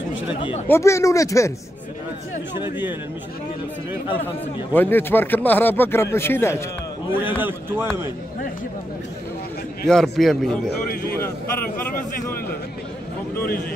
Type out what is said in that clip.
المشرة ديالها. وبيع لولاد فارس. المشرة ديالها ب 70 قال 500. واني تبارك الله راه بقرة ماشي نعجة. ومولاي قال لك التوامل. يا ربي امين. قرب قرب الزيتون.